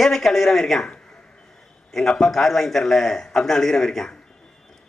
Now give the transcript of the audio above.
தேவைக்கு அழுகிறவன் இருக்கான். எங்க அப்பா கார் வாங்கி தரல அப்படின்னு அழுகிறவன் இருக்கான்.